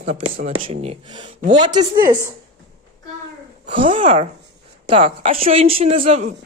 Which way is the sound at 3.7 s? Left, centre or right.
Right.